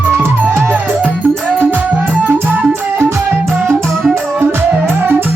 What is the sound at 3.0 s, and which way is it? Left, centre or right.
Music, right.